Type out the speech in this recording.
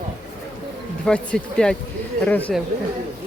25 рожевка.